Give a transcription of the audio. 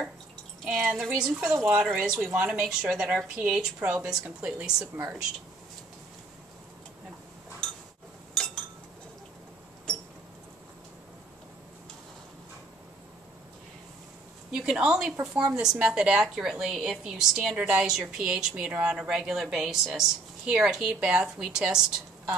And the reason for the water is we want to make sure that our pH probe is completely submerged. You can only perform this method accurately if you standardize your pH meter on a regular basis. Here at Heatbath, we test